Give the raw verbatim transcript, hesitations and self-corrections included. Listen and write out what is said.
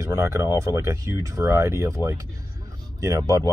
We're not gonna offer like a huge variety of like, you know, Budweiser.